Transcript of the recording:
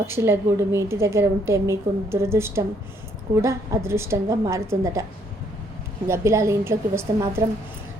పక్షుల గూడు మీ ఇంటి దగ్గర ఉంటే మీకు దురదృష్టం కూడా అదృష్టంగా మారుతుందట. గబ్బిలాలు ఇంట్లోకి వస్తే మాత్రం.